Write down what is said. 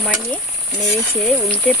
সময় নিয়ে নেড়ে চেড়ে উল্টে।